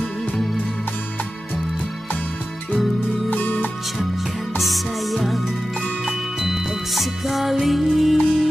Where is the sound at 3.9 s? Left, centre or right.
Centre.